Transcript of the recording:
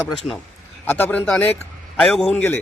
प्रश्न. आतापर्यंत अनेक आयोग होऊन गेले.